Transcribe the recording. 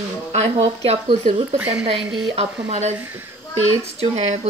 I hope कि आपको ज़रूर पसंद आएंगी। आप हमारा पेज जो है वो।